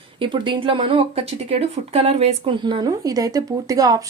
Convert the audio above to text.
ఇప్పుడు దీంట్లో మనం ఒక్క చిటికెడు ఫుడ్ కలర్ వేసుకుంటున్నాను. ఇదైతే పూర్తిగా ఆప్షన్.